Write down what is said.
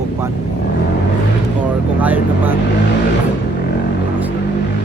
Pan. Or kung ayaw naman.